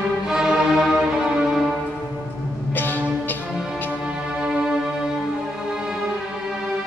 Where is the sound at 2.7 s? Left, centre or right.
Left.